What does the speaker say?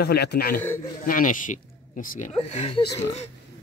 ክብልዐክ ንዓነ፣ ንዓነ እሺ። መስገን።